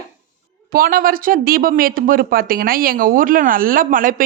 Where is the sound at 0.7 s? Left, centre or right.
Right.